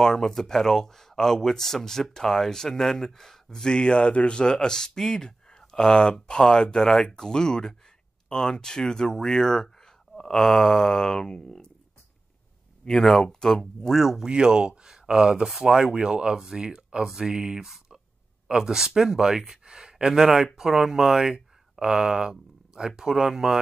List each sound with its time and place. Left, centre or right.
0.0 s speech: centre
4.6 s speech: centre
12.8 s speech: centre
13.9 s speech: centre
15.4 s speech: centre